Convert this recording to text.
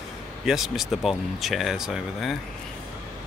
Yes, Mr. Bond chairs over there.